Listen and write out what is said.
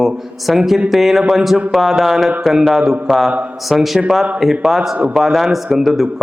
संक्षिप्तेन पंचोपादान स्कंधा दुःखा, संक्षेपात हे पाच उपादान स्कंद दुःख.